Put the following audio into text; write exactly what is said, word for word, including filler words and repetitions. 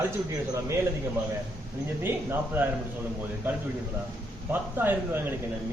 கழிச்சு விட்டீங்கன்னு சொன்னா மேலதிகமாக லட்சத்தி நாற்பதாயிரம் சொல்லும் போது கழிச்சு விட்டீங்கன்னு சொன்னா பத்தாயிரம் ரூபாய் எங்களுக்கு என்ன?